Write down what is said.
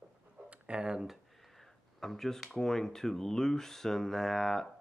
And I'm just going to loosen that.